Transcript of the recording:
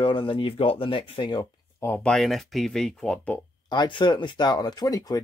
And then you've got the next thing up, or buy an FPV quad. But I'd certainly start on a 20 quid.